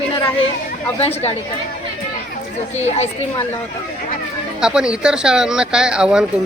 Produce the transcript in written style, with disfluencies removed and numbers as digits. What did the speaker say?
Winner आहे अव्यांश गाडेकर, जो की आईस्क्रीम आणला होता. आपण इतर शाळांना काय आवाहन करू?